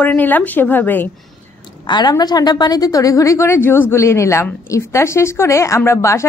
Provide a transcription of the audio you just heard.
করে নিলাম সেভাবেই। আর আমরা ঠান্ডা পানিতে তড়িঘড়ি করে জুস গুলিয়ে নিলাম। ইফতার শেষ করে আমরা বাসা।